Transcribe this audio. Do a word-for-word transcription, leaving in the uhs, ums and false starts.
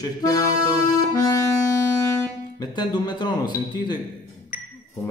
Cerchiato. Mettendo un metronomo sentite come